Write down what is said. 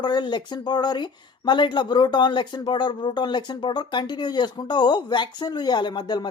లెక్సిన్ powder, మళ్ళీ ఇట్లా Britain లెక్సిన్ powder, Britain లెక్సిన్ powder continue చేసుకుంటా వ్యాక్సిన్లు చేయాలి మధ్యలో.